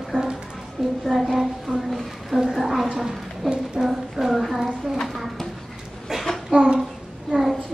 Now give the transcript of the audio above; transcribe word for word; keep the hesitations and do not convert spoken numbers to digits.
个你做的聪明和可爱的，说如何是好？但那。